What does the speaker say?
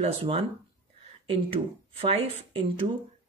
plus 1 into 5 into